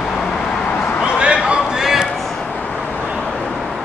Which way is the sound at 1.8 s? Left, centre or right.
Centre.